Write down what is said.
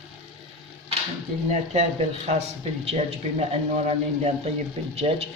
عندي هنا تابل خاص بالدجاج، بما انه راني نطيب بالدجاج.